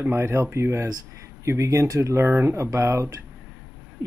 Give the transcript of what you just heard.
Might help you as you begin to learn about.